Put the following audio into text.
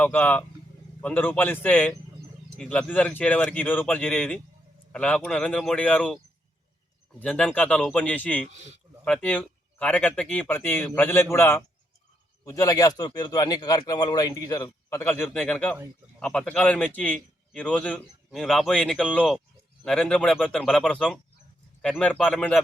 ఒక 100 రూపాయలు ఇస్తే ఈ లబ్ధిదారుకి చేరే వారికి 20 రూపాయలు చేరేది. అలా కాకుండా నరేంద్ర మోడీ గారు జన్ధన్ ఖాతాలు ఓపెన్ చేసి ప్రతి కార్యకర్తకి, ప్రతి ప్రజలకు కూడా ఉజ్వల గ్యాస్ పేరుతో అనేక కార్యక్రమాలు కూడా ఇంటికి పథకాలు జరుగుతున్నాయి కనుక ఆ పథకాలను మెచ్చి ఈరోజు మేము రాబోయే ఎన్నికల్లో నరేంద్ర మోడీ అభ్యర్థిని బలపరుస్తాం. కరీంనగర్ పార్లమెంట్.